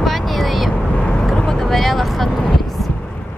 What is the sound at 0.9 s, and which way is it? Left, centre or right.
Vehicle, left.